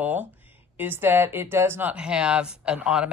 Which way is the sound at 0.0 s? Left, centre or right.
Centre.